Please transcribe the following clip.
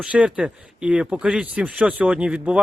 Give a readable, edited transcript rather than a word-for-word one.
Поширте і покажіть всім, що сьогодні відбувається.